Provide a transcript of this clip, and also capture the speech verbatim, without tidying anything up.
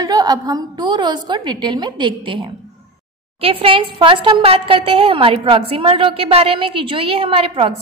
रो। अब हम two rows को डिटेल में देखते हैं। Okay friends, first हम बात करते हैं हमारी प्रॉक्सिमल रो के बारे में कि जो ये हमारे प्रॉक्सिमल।